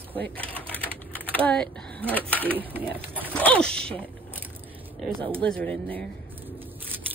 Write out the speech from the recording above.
Quick. But let's see. We have, oh shit. There's a lizard in there.